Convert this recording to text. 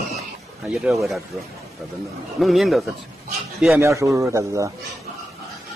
看一直喂着猪，这个农民都是吃，别面收入，这是。